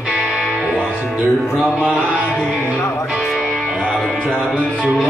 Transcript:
Wash the dirt from my hands. I've been traveling so